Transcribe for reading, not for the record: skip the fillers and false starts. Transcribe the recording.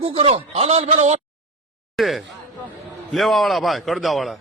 કરો, હાલ હાલ પેલો. લેવા વાળા ભાઈ, કડદા વાળા.